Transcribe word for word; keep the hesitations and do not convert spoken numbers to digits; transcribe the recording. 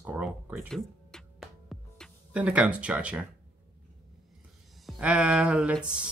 Coral, great true. Then the counter charger. Uh, let's.